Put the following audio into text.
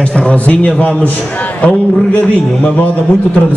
Esta Rosinha, vamos a um regadinho, uma moda muito tradicional.